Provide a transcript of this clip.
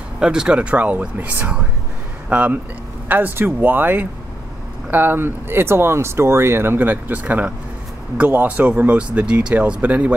I've just got a trowel with me, so. As to why, it's a long story, and I'm gonna just kind of gloss over most of the details. But anyway,